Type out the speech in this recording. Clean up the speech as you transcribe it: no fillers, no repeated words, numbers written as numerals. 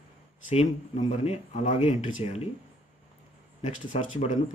Same నెంబర్ని అలాగే entry చేయాలి. Next search button.